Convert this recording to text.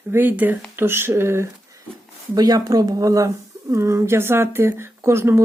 Вийде, тож, бо я пробувала в'язати в кожному.